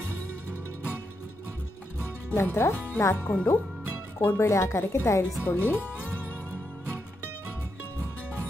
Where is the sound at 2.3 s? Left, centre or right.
Left.